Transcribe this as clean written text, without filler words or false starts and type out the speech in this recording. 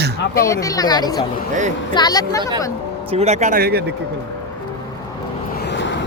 ते येतील ना गाडी. चालत. चालत ना का पण? चिवडा काढा, हे घ्या डिक्की खोलून.